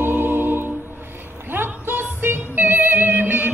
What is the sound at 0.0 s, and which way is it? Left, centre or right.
Music, right.